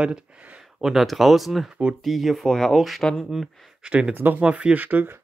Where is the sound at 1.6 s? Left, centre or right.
Centre.